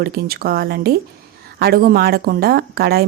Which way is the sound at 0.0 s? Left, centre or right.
Right.